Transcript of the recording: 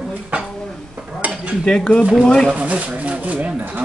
Is that good, boy? On this right now too, and that.